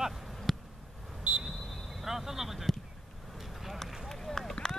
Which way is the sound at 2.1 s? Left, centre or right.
Centre.